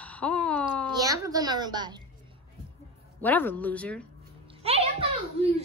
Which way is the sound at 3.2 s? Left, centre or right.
Centre.